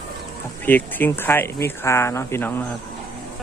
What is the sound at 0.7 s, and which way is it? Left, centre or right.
Speech, centre.